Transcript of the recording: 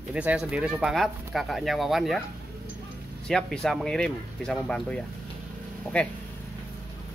Ini saya sendiri Supangat, kakaknya Wawan ya. Siap bisa mengirim, bisa membantu ya. Oke.